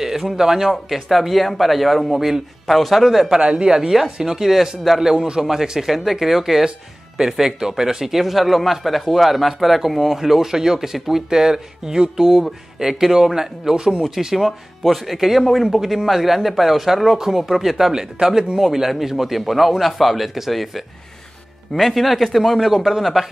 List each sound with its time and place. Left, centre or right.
0.0 s speech: centre
0.7 s speech: centre
2.1 s speech: centre
2.6 s speech: centre
3.3 s speech: right
3.6 s speech: right
4.5 s speech: centre
5.0 s speech: right
14.2 s speech: centre
15.1 s speech: centre
17.9 s speech: right
18.6 s speech: centre